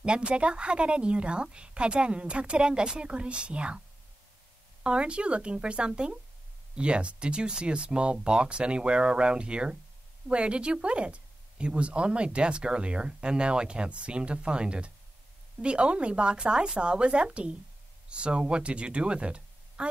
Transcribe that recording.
남자가 화가 난 이유로 가장 적절한 것을 고르시오. Aren't you looking for something? Yes, did you see a small box anywhere around here? Where did you put it? It was on my desk earlier, and now I can't seem to find it. The only box I saw was empty. So what did you do with it? I